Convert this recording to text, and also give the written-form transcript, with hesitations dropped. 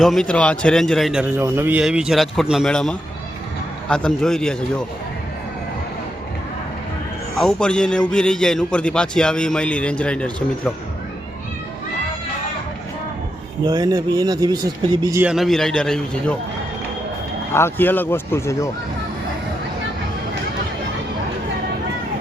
જો મિત્રો, આ છે રેન્જ રાઈડર. જો નવી આવી છે રાજકોટના મેળામાં. આ તમે જોઈ રહ્યા છો. જો આ ઉપર જઈને ઊભી રહી જાય ને ઉપરથી પાછી આવી માયલી રેન્જ રાઈડર છે મિત્રો. જો એનાથી વિશેષ પછી બીજી આ નવી રાઈડર આવી છે. જો આ આખી અલગ વસ્તુ છે. જો.